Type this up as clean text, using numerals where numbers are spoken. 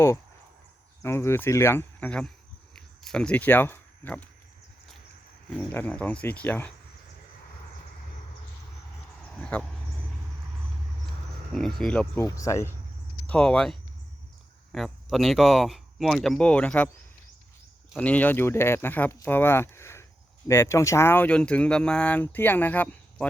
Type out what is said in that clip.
นั่นก็คือสีเหลืองนะครับ ส่วนสีเขียวนะครับ นี่ลักษณะของสีเขียว นะครับ ตรงนี้คือเราปลูกใส่ ท่อไว้ นะครับ ตอนนี้ก็ม่วงจัมโบ้นะครับ ตอนนี้ก็อยู่แดดนะครับ เพราะว่า แดดช่วงเช้าจนถึงประมาณเที่ยงนะครับพอ